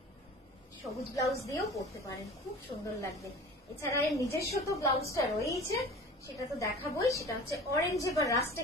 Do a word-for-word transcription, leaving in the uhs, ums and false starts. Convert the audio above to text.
সবুজ ব্লাউজ দিয়েও পরতে পারেন, খুব সুন্দর লাগবে। এছাড়া এর নিজস্ব তো ব্লাউজটা রয়েইছে, সেটা তো দেখাবোই। সেটা হচ্ছে অরেঞ্জে বা রাস্টে।